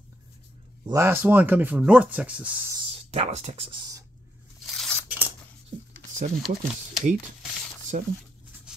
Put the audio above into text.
Last one coming from North Texas, Dallas, Texas. 7 quick ones. 8, 7.